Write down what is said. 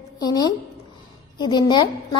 ഇനി ഇതിന്റെ